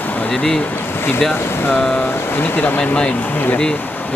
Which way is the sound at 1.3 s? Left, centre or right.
Left.